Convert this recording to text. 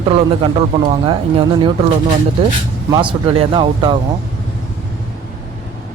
Neutral வந்து control பண்ணுவாங்க. இங்கே வந்து நியூட்ரல் வந்து வந்துட்டு மாஸ்ஃபெட் வழியாக தான் அவுட் ஆகும்.